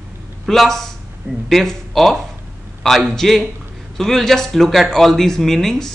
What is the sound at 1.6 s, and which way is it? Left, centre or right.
Speech, centre.